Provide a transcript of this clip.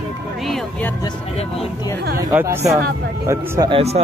नहीं, we are just as a volunteer. अच्छा, ऐसा।